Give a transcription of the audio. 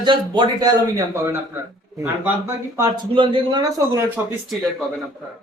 Just বডিটা aluminium পাবেন আপনার, আর বাদ বাকি পার্টস গুলো যেগুলো আছে ওগুলো সব স্টিলের পাবেন আপনার।